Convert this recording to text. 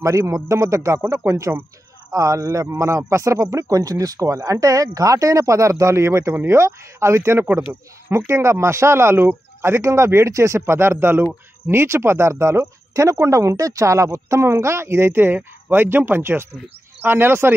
మరి ముద్ద ముద్ద కాకుండా కొంచెం మన పెసరపప్పుని కొంచెం తీసుకోవాలి. అంటే ఘాటైన పదార్థాలు ఏవైతే ఉన్నాయో అవి తినకూడదు. ముఖ్యంగా మసాలాలు, అధికంగా వేడి చేసే పదార్థాలు, నీచు పదార్థాలు తినకుండా ఉంటే చాలా ఉత్తమంగా ఇదైతే వైద్యం పనిచేస్తుంది. ఆ నెలసరి.